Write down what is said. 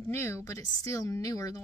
New, but it's still newer.